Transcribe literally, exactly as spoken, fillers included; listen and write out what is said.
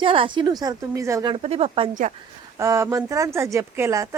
राशीनुसार तुम्ही जर गणपती बाप्पांच्या मंत्रांचा जप केला तर.